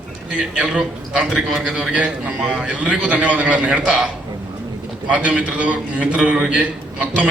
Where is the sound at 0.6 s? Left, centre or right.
Centre.